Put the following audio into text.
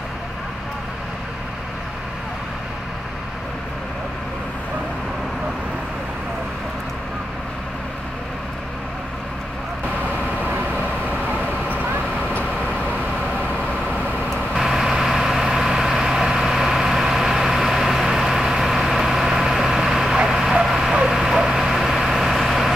(no speech)